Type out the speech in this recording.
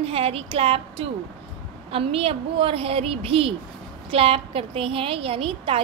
Harry clap too. अम्मी अब्बू और हैरी भी क्लैप करते हैं, यानी।